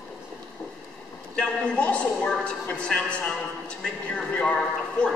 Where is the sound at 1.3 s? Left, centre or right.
Centre.